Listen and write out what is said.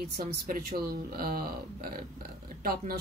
Some spiritual top-notch.